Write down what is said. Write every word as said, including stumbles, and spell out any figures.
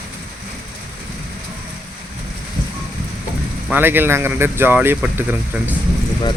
மலைகள் நாங்கள் ரெண்டு பேரும் ஜாலியாக பட்டுக்கிறோங்க ஃப்ரெண்ட்ஸ். இங்கே பாருங்க.